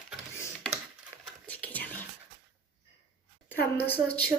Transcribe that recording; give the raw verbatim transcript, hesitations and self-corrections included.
Çok heyecanlıyım. Tam nasıl açılıyor?